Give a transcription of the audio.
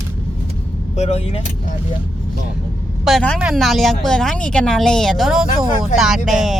เปิดออกอีกนะเรียง เปิดทางนั้นนาเลียง เปิดทางนี้กันนาแหล่ตัวโนสู่ตากแด